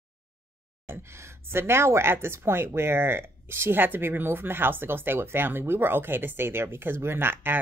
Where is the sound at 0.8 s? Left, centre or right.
Right.